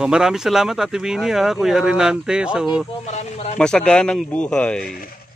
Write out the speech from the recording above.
Maraming salamat, Ate Winnie, ha, Kuya Renante. So, Okay po, maraming maraming masaganang buhay.